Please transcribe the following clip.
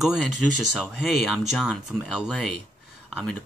Go ahead and introduce yourself. Hey, I'm John from LA. I'm in the